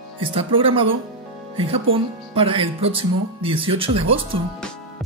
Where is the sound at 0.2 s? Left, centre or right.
Centre.